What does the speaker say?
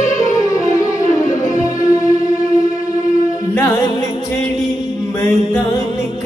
लाल छड़ी मैदान।